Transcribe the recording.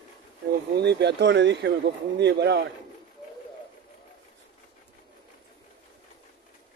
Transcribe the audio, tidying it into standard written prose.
Me confundí, peatones, dije, me confundí de palabra.